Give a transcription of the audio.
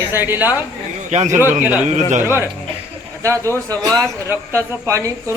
SIT ला विरोध केला. कॅन्सल करून दिलं, विरोध झाला. बरोबर. आता जो समाज रक्ताचं पाणी करून.